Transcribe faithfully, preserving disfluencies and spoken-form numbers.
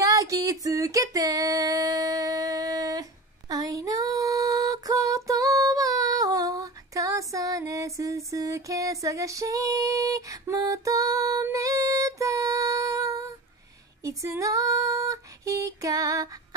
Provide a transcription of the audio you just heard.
焼き付けて。愛の言葉を重ね続け探し求めた。いつの日か。